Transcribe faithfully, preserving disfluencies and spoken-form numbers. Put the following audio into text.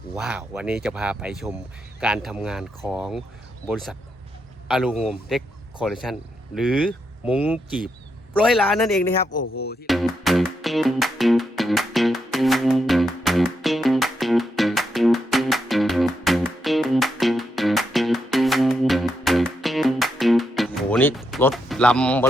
ว้าว วันนี้จะพาไปชมการทำงานของบริษัทอลูโฮมเดคคอเรชั่นหรือมุ้งจีบร้อยล้านนั่นเองนะครับ โอ้โหที่ โหนี่รถลำ